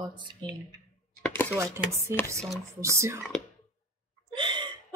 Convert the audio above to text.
In so I can save some for soup.